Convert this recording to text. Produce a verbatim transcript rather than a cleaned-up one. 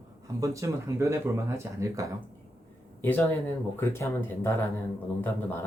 한 번쯤은 항변해 볼 만하지 않을까요? 예전에는 뭐 그렇게 하면 된다라는 뭐 농담도 많았.